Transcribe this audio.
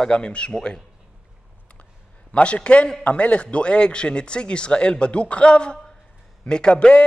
גם עם שמואל. מה שכן, המלך דואג שנציג ישראל בדו-קרב מקבל.